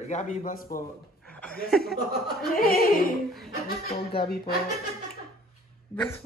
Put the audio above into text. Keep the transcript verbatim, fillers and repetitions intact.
Gabby, bless po. Bless po, Gabby po. Bless.